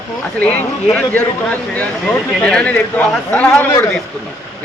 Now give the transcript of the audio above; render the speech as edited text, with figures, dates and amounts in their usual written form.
అసలు ఏం జరుగుతుంది అనేది ఎక్కువ సలహాలు కూడా తీసుకుందాం.